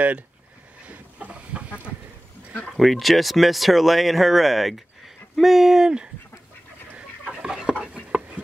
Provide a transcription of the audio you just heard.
We just missed her laying her egg. Man.